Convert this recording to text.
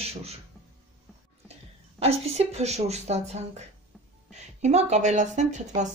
Փշուր։ Այսպիսի փշուր ստացանք։ Հիմա կավելացնեմ թթվասեր։